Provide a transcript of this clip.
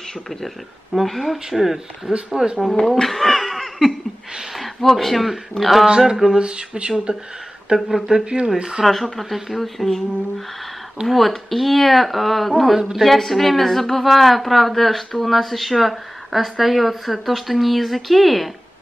Еще подержать? Могу, что я? Выспалась, могу. В общем, Не так жарко, у нас еще почему-то так протопилось. Хорошо протопилось очень. Вот, и ну, я все время забываю, правда, что у нас еще остается то, что не из Икеи.